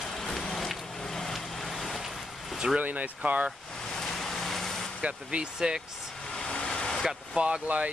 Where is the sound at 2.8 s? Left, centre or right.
Right.